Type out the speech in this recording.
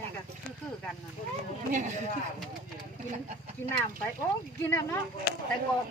ก็คือๆ กันนั่น กินน้ำไป โอ้ กินแล้วเนาะ แต่กรอก